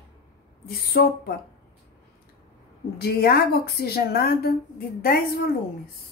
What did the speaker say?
De sopa de água oxigenada de 10 volumes.